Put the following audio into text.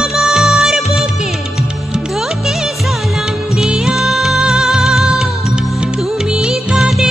আমার বুকে ঢোকে সালাম দিয়া, তুমি তাদের।